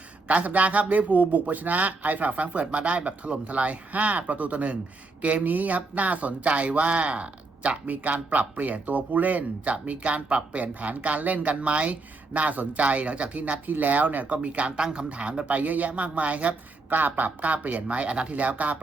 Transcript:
กลางสัปดาห์ครับลิเวอร์พูลบุกไปชนะไอน์ทรัคแฟรงก์เฟิร์ตมาได้แบบถล่มทลาย 5 ประตูต่อ 1 เกมนี้ครับน่าสนใจว่าจะมีการปรับเปลี่ยนตัวผู้เล่น จะมีการปรับเปลี่ยนแผนการเล่นกันไหมน่าสนใจหลังจากที่นัดที่แล้วเนี่ยก็มีการตั้งคำถามกันไปเยอะแยะมากมายครับ กล้าปรับกล้าเปลี่ยนไหมอันนัดที่แล้วกล้า